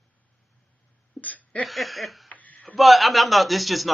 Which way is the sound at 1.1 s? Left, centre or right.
Centre.